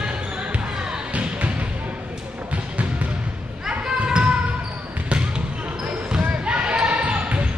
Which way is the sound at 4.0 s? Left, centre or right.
Right.